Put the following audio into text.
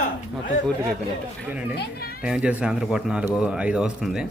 మొత్తం పూర్తిగా అయిపోయినట్టు. ఓకేనండి, టైం వచ్చేసి సాయంత్రం పూట 4-5 వస్తుంది.